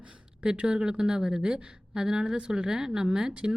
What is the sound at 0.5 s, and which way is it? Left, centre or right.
Speech, centre.